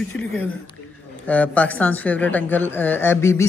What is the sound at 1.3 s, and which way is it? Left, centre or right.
A woman's voice, centre.